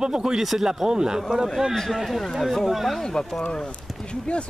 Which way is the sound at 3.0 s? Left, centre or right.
Centre.